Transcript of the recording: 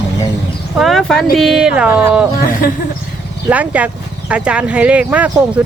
ไง ว่าฝันดีเหรอ หลังจากอาจารย์ให้เลขมาโค้งสุด